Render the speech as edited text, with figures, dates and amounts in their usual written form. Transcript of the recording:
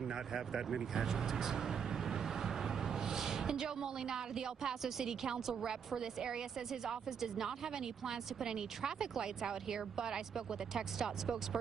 Not have that many casualties. And Joe Molinar, the El Paso City Council rep for this area, says his office does not have any plans to put any traffic lights out here, but I spoke with a TxDOT spokesperson.